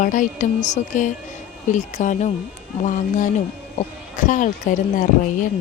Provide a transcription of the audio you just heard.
ഐറ്റംസൊക്കെ വിൽക്കാനും വാങ്ങാനും ഒക്കെ ആൾക്കാർ നിറയെ.